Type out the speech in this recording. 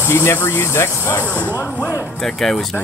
He never used X Factor. That guy was